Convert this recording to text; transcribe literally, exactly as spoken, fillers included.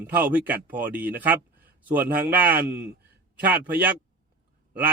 เท่าพิกัดพอดีนะครับ ส่วนทางด้านชาติพยัคฆ์